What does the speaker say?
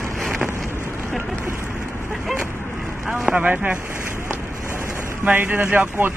大白菜，万一真的是要过。